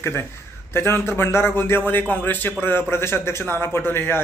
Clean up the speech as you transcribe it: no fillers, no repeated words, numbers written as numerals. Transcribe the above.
आहे. त्याच्यानंतर भंडारा गोंदियामध्ये काँग्रेसचे प्रदेशाध्यक्ष नाना पटोले हे.